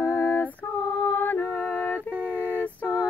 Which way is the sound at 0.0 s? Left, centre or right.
Left.